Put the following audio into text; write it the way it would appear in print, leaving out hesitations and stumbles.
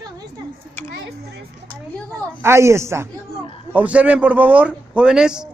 Ahí está. Observen, por favor, jóvenes.